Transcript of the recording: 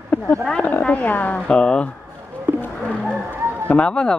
Nggak berani saya. Oh. Kenapa nggak